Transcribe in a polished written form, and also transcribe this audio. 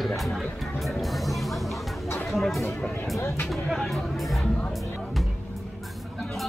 맛있는데? 척 맛이 맛있다.